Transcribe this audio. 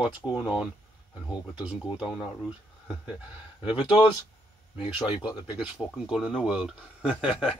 What's going on and hope it doesn't go down that route. And if it does, make sure you've got the biggest fucking gun in the world.